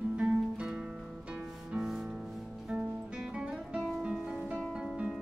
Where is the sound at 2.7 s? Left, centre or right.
Centre.